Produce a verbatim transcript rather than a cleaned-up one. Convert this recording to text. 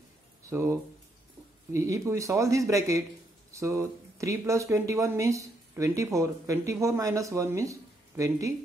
So we, if we solve this bracket, so three plus twenty-one means twenty-four, twenty-four minus one means twenty.